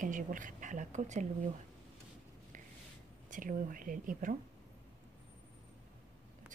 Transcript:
كنجيبو الخيط بحال هكا وتلويوه على الابره.